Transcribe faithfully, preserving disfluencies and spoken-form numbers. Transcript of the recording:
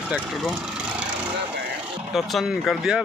Tractor को टचन कर दिया।